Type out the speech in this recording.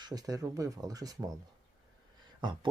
Щось та й робив, але щось мало. А,